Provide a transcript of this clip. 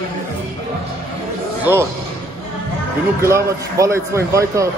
So, genug gelabert, ich baller jetzt mal weiter.